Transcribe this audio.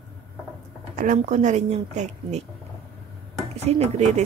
Alam ko na rin yung technique. Kasi nagre